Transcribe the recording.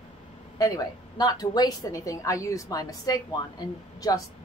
Anyway, not to waste anything, I used my mistake one and just